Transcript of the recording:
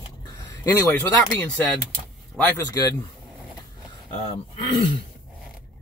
Anyways, with that being said, life is good.